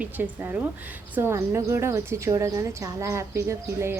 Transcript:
ఇచ్చేసారు. సో అన్న కూడా వచ్చి చూడగానే చాలా హ్యాపీగా ఫీల్ అయ్యారు.